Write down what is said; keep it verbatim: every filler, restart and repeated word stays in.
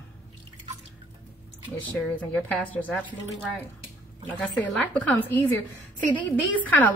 It sure is. And your pastor's absolutely right. Like I said, life becomes easier. See, these, these kind of